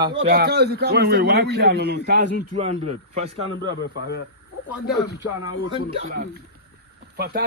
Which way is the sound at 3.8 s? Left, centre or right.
Left.